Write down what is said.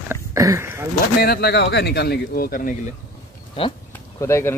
बहुत मेहनत लगा होगा निकालने की, वो करने के लिए, हाँ, खुदाई करने।